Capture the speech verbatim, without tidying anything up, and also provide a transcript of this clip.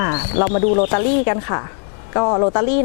เรามาดูโรตารี่กันค่ะ ก็โรตารี่